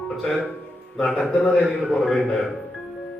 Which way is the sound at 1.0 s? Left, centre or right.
Left.